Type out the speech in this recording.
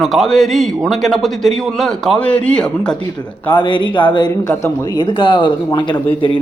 காவேரி உனக்கு என்னை பற்றி தெரியும்ல காவேரி அப்படின்னு கத்திக்கிட்டு இருக்காரு. காவேரி காவேரின்னு கத்தும் போது எதுக்காக அவர் வந்து உனக்கு என்னை பற்றி தெரியும்?